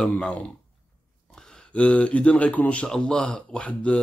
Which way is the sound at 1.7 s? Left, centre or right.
Left.